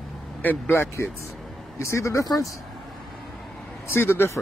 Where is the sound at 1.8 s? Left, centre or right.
Left.